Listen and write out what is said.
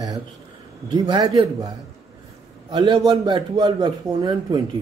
X divided by 11 by 12 exponent 20.